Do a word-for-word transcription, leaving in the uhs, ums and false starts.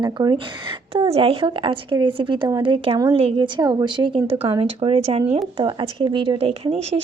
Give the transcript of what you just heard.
করি। তো যাই হোক, আজকের রেসিপি তোমাদের কেমন লেগেছে অবশ্যই কিন্তু কমেন্ট করে জানিও। তো আজকের ভিডিওটা এখানেই শেষ।